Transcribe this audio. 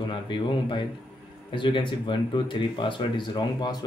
On our Vivo mobile. As you can see, 123 password is wrong password.